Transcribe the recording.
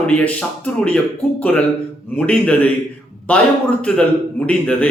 சத்துருடைய கூக்குரல் முடிந்தது, பயமுறுத்துதல் முடிந்தது.